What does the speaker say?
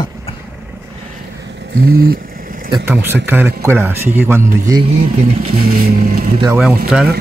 Y ya estamos cerca de la escuela, así que cuando llegue tienes que... Yo te la voy a mostrar.